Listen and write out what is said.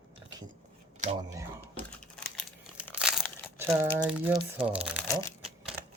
이렇게 나왔네요. 자, 이어서.